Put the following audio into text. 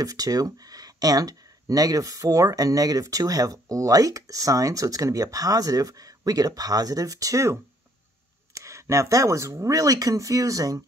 2, and negative 4 and negative 2 have like signs, so it's going to be a positive. We get a positive 2. Now, if that was really confusing,